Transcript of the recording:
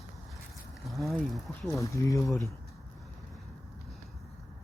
아, 이거 호수가 눌려버린.